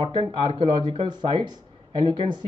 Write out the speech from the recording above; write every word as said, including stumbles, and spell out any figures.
Important archaeological sites, and you can see.